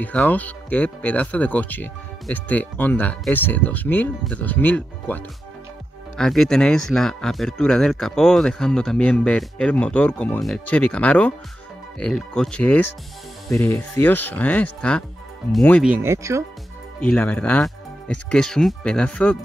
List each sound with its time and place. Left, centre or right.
0.0 s speech: centre
15.9 s speech: centre
17.0 s speech: centre